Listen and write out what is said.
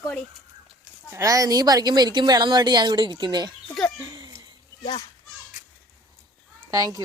എടാ, നീ പറിക്കുമ്പോ എനിക്കും വേണമെന്ന് പറഞ്ഞിട്ട് ഞാൻ ഇവിടെ ഇരിക്കുന്നേ. Thank you.